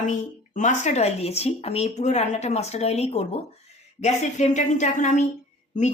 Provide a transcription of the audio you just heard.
আমি mustard oil দিয়েছি। আমি এই পুরো রান্নাটা মাস্টার্ড অয়েলেই করব। গ্যাসের ফ্লেমটা কিন্তু এখন আমি